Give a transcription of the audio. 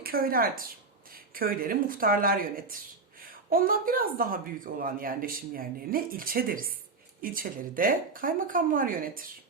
Köylerdir. Köyleri muhtarlar yönetir. Ondan biraz daha büyük olan yerleşim yerlerine ilçe deriz. İlçeleri de kaymakamlar yönetir.